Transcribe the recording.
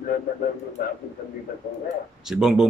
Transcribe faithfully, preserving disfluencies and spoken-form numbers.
Problema daw yung aking kandidatura. Si Bongbong.